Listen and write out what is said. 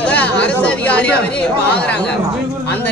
அரசு அதிகாரியா வரையும் இப்ப ஆகுறாங்க. அந்த.